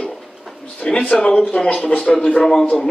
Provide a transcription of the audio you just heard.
Стремиться я могу к тому, чтобы стать некромантом.